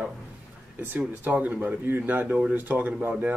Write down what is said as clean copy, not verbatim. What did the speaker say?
And see what it's talking about. If you do not know what it's talking about now,